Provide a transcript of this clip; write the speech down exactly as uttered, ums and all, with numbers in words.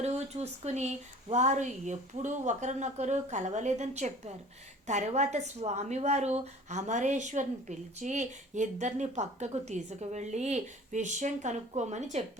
చూసుకుని వారు ఎప్పుడూ ఒకరినొకరు కలవలేదని చెప్పారు. తర్వాత స్వామివారు అమరేశ్వర్ని పిలిచి ఇద్దరిని పక్కకు తీసుకువెళ్ళి విషయం కనుక్కోమని చెప్పారు.